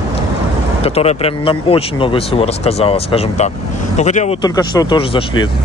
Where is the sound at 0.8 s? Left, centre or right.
Centre.